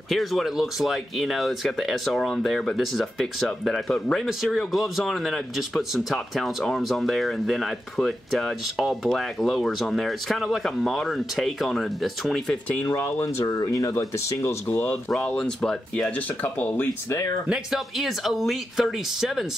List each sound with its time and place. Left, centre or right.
0.1 s speech: centre
12.9 s speech: left
13.6 s speech: left
13.9 s speech: left
14.7 s speech: left
15.0 s speech: centre
16.5 s speech: left
17.5 s speech: centre